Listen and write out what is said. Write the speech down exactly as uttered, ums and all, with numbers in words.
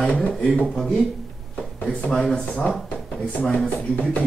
Y는 a 곱하기 x 마이너스 사, x 마이너스 육 이렇게.